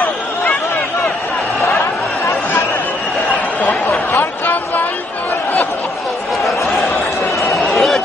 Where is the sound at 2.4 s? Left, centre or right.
Left.